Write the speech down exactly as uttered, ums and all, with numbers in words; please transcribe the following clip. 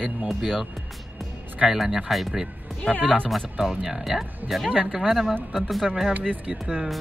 Mobil Skyline yang hybrid, Iya. tapi langsung masuk tolnya ya. Jadi Iya. jangan kemana-mana, tonton sampai habis gitu.